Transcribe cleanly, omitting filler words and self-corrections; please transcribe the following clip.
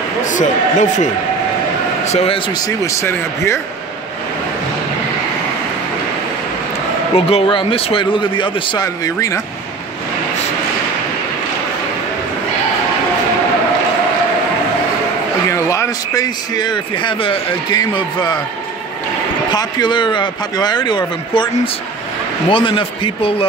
So, no food. So as we see, we're setting up here. We'll go around this way to look at the other side of the arena. Again, a lot of space here. If you have a game of popularity or of importance, more than enough people.